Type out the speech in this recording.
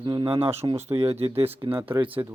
На нашому стоять диски на 32.